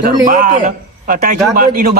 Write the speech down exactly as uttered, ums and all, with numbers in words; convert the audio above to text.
તું લે કે. અત્યારે શું બાટીનું.